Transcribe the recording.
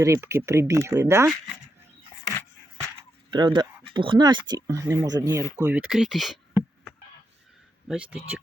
Рибки прибігли, да? Правда, пухнасті, не можу однією рукою відкритись. Бачите,